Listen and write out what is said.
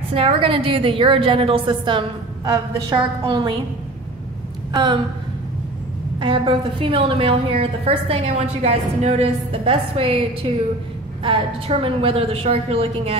So now we're going to do the urogenital system of the shark only. I have both a female and a male here. The first thing I want you guys to notice, the best way to determine whether the shark you're looking at